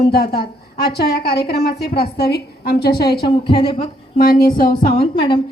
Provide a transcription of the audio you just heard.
जातात. आजच्या या कार्यक्रमाचे प्रास्ताविक आमच्या शाळेच्या मुख्याध्यापक माननीय सौ सावंत मॅडम.